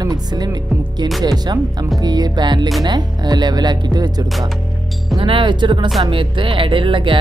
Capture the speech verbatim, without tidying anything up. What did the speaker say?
മിക്സിൽ മുക്കിയതിന് ശേഷം നമുക്ക് ഈ പാനിലിങ്ങനെ ലെവലാക്കിയിട്ട് വെച്ചെടുക്കാം. അങ്ങനെ വെച്ചെടുക്കുന്ന സമയത്ത് ഇടയിലുള്ള ഗ്യാപ്പ്.